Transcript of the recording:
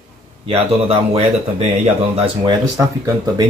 E a dona da moeda também aí, a dona das moedas, está ficando também.